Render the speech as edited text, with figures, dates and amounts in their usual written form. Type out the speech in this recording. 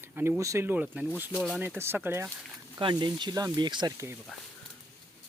आणि ऊसही लोळत नाही. आणि ऊस लोळला नाही तर सगळ्या कांड्यांची लांबी एकसारखी आहे बघा.